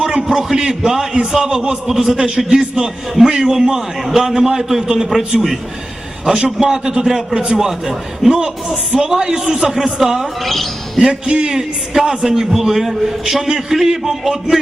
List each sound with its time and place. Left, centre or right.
0.3 s a man's voice: centre
6.6 s a man's voice: centre
7.0 s a man's voice: centre
7.3 s a man's voice: centre
10.4 s a man's voice: centre
10.9 s a man's voice: centre